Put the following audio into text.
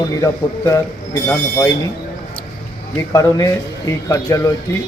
নিরাপত্তার বিধান হয়নি, যে কারণে এই কার্যালয়টি।